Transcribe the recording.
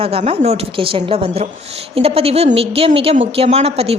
ஆகாமல் நோட்டிஃபிகேஷனில் வந்துடும். இந்த பதிவு மிக மிக முக்கியமான பதிவு.